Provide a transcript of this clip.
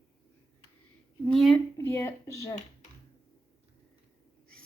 Nie wierzę.